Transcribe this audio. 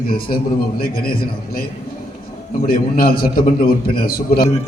சிதம்பரம் அவர்களே, கணேசன் அவர்களே, நம்முடைய முன்னாள் சட்டமன்ற உறுப்பினர் சுப்புராஜ்.